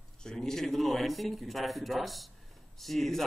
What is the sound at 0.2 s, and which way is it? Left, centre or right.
A man's voice, centre.